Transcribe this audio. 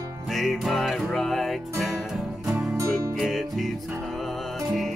May my right hand forget its cunning.